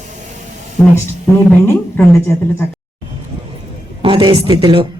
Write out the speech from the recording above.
Next నీ bending, రెండు చేతులు చక్క అదే స్థితిలో.